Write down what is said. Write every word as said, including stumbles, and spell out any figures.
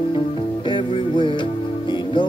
Everywhere. He knows.